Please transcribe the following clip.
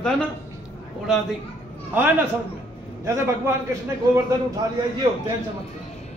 है ना, उड़ा दी। हाँ ना समझ में, जैसे भगवान कृष्ण ने गोवर्धन उठा लिया, ये होते हैं चमत्कार।